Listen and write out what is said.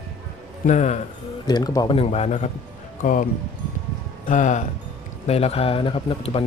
หน้าเหรียญก็บอกว่า 1 บาทนะครับ ก็ ถ้า ในราคานะครับณปัจจุบัน